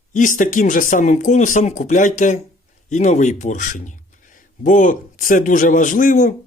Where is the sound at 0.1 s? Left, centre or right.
Left.